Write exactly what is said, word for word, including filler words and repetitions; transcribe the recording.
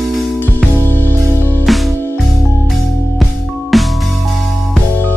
(no speech)